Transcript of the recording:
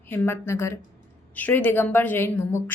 Himmatnagar Shri Digambar Jain મુમુક્ષ.